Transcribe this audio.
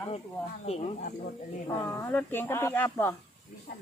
เก๋ง อ๋อ รถเก๋งกับปิกอัพบ่